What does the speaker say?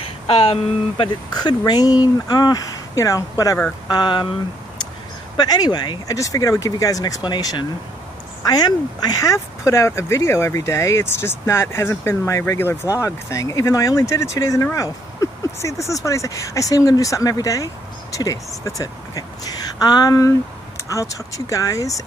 But it could rain, you know, whatever. But anyway, I just figured I would give you guys an explanation. I have put out a video every day. It's just not, hasn't been my regular vlog thing, even though I only did it 2 days in a row. See, this is what I say. I say I'm going to do something every day. 2 days. That's it. Okay. I'll talk to you guys.